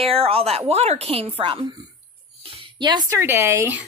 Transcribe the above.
All that water came from. Yesterday,